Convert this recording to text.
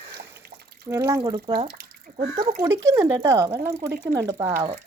വെള്ളം കൊടുക്കുക. കൊടുത്തപ്പോൾ കുടിക്കുന്നുണ്ട് കേട്ടോ, വെള്ളം കുടിക്കുന്നുണ്ട് പാവം.